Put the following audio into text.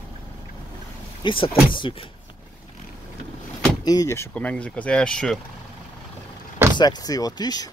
Visszatesszük. Így, és akkor megnézzük az első szekciót is.